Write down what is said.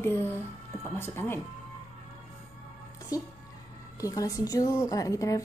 Ada tempat masuk tangan. See? Okay, kalau sejuk, kalau nak pergi travel.